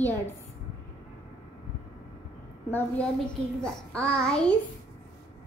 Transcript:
Ears. Now we are making the eyes.